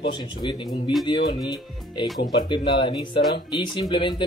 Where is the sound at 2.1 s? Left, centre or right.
Centre.